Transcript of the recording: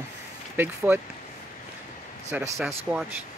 Bigfoot? Is that a Sasquatch?